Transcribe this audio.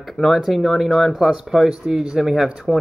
19.99 plus postage. Then we have